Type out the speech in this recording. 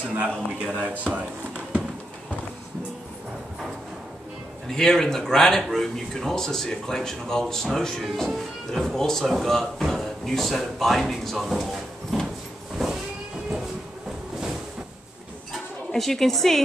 In that when we get outside. And here in the granite room, you can also see a collection of old snowshoes that have also got a new set of bindings on them all. As you can see,